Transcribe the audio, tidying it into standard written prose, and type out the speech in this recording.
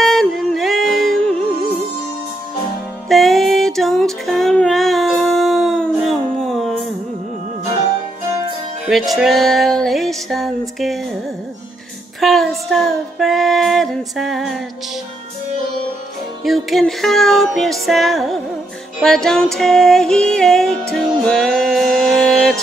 In, they don't come round no more. Rich relations give crust of bread and such. You can help yourself, but don't take too much.